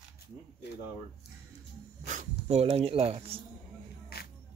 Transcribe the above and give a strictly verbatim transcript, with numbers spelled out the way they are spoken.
Hmm? Eight hours. How long it lasts?